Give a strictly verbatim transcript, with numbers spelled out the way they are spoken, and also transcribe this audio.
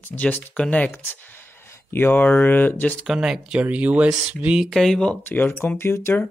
Just connect your uh, just connect your U S B cable to your computer.